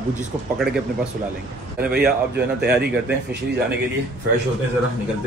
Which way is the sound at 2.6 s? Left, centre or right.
Right.